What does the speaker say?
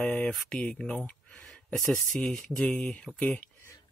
IIFT, IGNOU, SSC, JEE, okay.